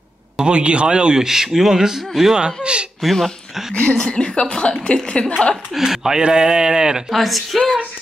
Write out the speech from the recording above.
Baba hala uyuyor. Şş, uyuma kız. Uyuma. Şş, uyuma. Gözünü kapat dedi, ne yapayım? Hayır hayır hayır hayır. Aşkım.